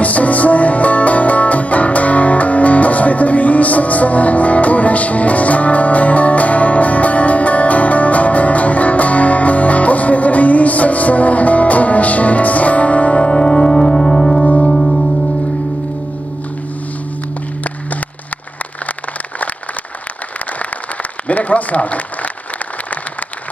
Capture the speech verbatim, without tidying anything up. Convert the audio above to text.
Srdce, pozvěte mý srdce u Rešic. Pozvěte mý srdce u Rešic. Mirek Vlasák.